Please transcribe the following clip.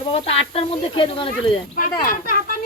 বাবা তো 8টার মধ্যে খেয়ে দোকানে চলে যায়।